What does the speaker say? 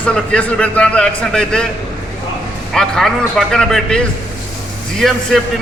కేసులు పెడతారు యాక్సిడెంట్ అయితే ఆ కానూను పక్కన పెట్టి జిఎం సేఫ్టీ.